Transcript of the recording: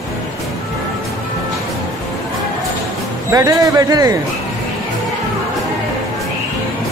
बैठे रहिए, बैठे रहिए।